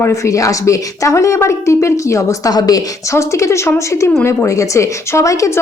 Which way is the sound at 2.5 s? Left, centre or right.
Left.